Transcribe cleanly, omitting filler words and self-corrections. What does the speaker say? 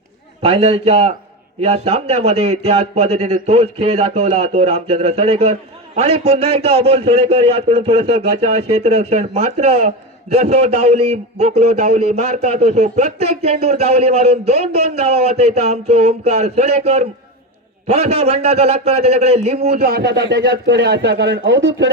फायनलच्या या सामन्यामध्ये त्याच पद्धतीने तोच खेळ दाखवला तो रामचंद्र सडेकर आणि पुन्हा एकदा अमोल सडेकर याकडून थोडस गचा क्षेत्ररक्षण. मात्र जसो दावली बोकलो दावली मारता तसो प्रत्येक चेंडूर दावली मारून दोन दोन धावा वाचयता आमचो ओमकार सडेकर. थोडासा भंडाचा लागताना त्याच्याकडे लिंबू जो असा त्याच्याचकडे असा, कारण अवधूत.